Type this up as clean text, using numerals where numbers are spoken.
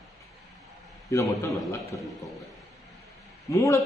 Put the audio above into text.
இதை மட்டும் நல்லா தெரிஞ்சுக்கோங்க. மூல.